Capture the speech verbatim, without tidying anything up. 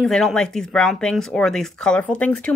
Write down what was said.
I don't like these brown things or these colorful things too